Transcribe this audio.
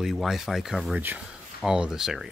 Wi-Fi coverage, all of this area.